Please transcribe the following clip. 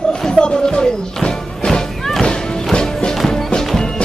Ростислав Анатолійович.